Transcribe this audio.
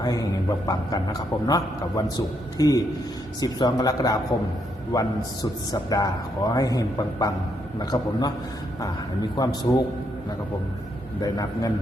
ให้เฮงๆปังๆกันนะครับผมเนาะกับวันศุกร์ที่ 12 กรกฎาคม วันสุดสัปดาห์ ขอให้เฮงปังๆนะครับผมเนาะให้มีความสุขนะครับผมได้นับเงิน